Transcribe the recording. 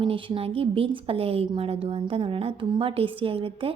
Combination ಆಗಿ beans ಪಲ್ಯ ಹೇಗೆ ಮಾಡೋದು ಅಂತ ನೋಡೋಣ. ತುಂಬ ಟೇಸ್ಟಿಯಾಗಿರುತ್ತೆ.